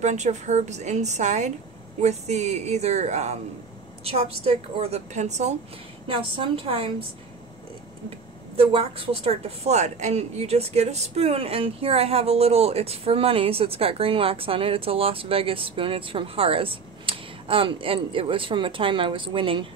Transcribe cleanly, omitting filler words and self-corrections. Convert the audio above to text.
Bunch of herbs inside with the either chopstick or the pencil. Now sometimes the wax will start to flood, and you just get a spoon, and here I have a little, it's for monies, it's got green wax on it, it's a Las Vegas spoon, it's from Harrah's, and it was from a time I was winning.